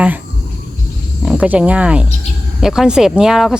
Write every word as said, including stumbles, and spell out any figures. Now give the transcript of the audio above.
มันก็จะง่าย เดี๋ยวคอนเซปต์เนี้ยเราก็